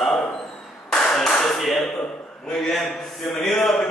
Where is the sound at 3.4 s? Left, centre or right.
Centre.